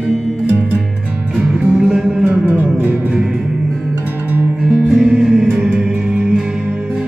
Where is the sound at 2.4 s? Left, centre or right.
Right.